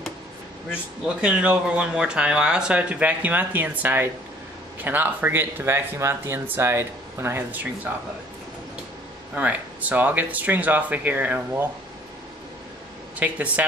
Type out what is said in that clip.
We're just looking it over one more time. I also have to vacuum out the inside. Cannot forget to vacuum out the inside when I have the strings off of it. Alright, so I'll get the strings off of here and we'll take the saddle.